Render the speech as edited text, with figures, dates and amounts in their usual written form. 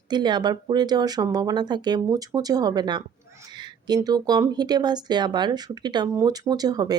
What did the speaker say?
দিলে আবার পুড়ে যাওয়ার সম্ভাবনা থাকে, মুচমুচে হবে না। কিন্তু কম হিটে ভাজলে আবার শুটকিটা মুচমুচে হবে।